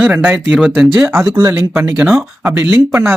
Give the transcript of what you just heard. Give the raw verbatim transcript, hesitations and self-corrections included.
ரெண்டாயிரத்தி இருபத்தஞ்சு அதுக்குள்ள லிங்க் பண்ணிக்கணும். அப்படி லிங்க் பண்ணாத.